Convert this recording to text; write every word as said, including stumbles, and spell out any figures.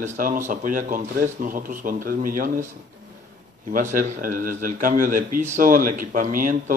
El Estado nos apoya con tres, nosotros con tres millones, y va a ser desde el cambio de piso, el equipamiento.